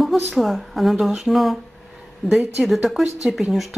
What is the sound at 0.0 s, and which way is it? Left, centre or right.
Speech, centre.